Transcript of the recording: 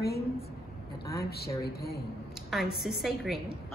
And I'm Scherrie Payne. I'm Susei Green.